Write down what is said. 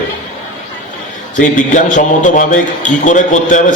সেই বিজ্ঞানসম্মতভাবে কি করে করতে হবে।